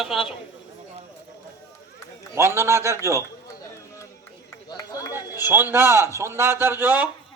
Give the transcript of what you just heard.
আসুন আসুন। বন্দনা আচার্য, সন্ধ্যা আচার্য।